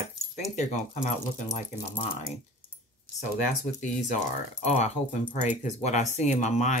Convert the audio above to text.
Think they're going to come out looking like in my mind. So that's what these are. Oh, I hope and pray, because what I see in my mind